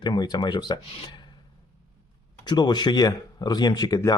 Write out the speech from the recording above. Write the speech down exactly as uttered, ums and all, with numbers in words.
Підтримується майже все. Чудово, що є роз'ємчики для